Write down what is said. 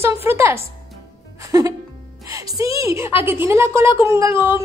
Son frutas? Sí, a que tiene la cola como un algodón.